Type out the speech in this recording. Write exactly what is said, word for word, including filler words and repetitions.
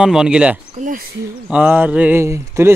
भन गिला। अरे तुले।